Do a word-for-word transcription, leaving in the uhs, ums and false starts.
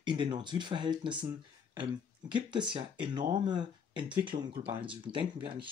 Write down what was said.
In den Nord-Süd-Verhältnissen ähm, gibt es ja enorme Entwicklungen im globalen Süden. Denken wir an